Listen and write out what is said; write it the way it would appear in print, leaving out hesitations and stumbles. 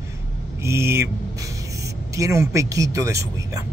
Y tiene un piquito de subida.